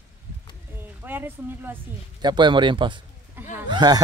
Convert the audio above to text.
Voy a resumirlo así. Ya puede morir en paz. Ajá.